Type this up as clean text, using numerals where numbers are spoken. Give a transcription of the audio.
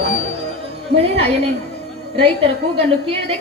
ಮಳೆರಾಯನೇ, ರೈತರ ಕೂಗನ್ನು ಕೇಳದೆ.